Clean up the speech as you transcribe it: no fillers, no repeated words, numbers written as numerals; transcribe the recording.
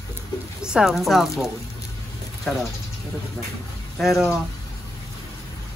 Cellphone. Ng cellphone. Charot. Pero,